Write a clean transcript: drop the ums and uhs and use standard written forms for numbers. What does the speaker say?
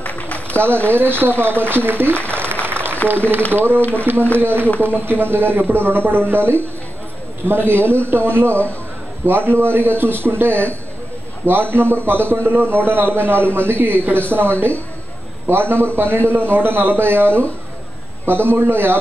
చాలా rarest of opportunity. So దీనికి గౌరవ ముఖ్యమంత్రి గారికి, ఉప ముఖ్యమంత్రి గారికి ఎప్పుడూ రుణపడి ఉండాలి. మనకి ఏలూరు టౌన్లో వార్డుల వారీగా చూసుకుంటే వార్డు నెంబర్ 11లో 144 మందికి ఇక్కడ ఇస్తున్నామండి. Ward number 12లో 146, 13లో.